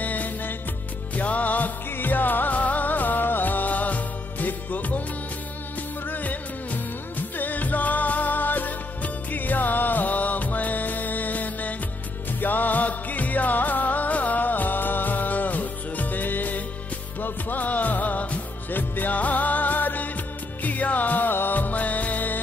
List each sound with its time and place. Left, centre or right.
0.0 s music: left
6.0 s music of bollywood: left
12.3 s music: left